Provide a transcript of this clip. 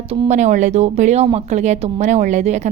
ತುಂಬಾ ಒಳ್ಳೆಯದು, ಬೆಳೆಯೋ ಮಕ್ಕಳಿಗೆ ತುಂಬಾ ಒಳ್ಳೆಯದು. ಯಾಕಂದರೆ.